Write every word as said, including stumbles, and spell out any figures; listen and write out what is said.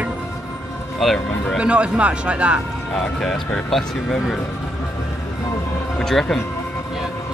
I don't remember it. But not as much like that. Oh, okay, that's very hard to remember it. What do you reckon?